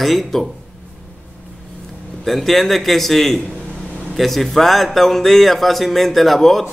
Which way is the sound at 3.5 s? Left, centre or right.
Centre.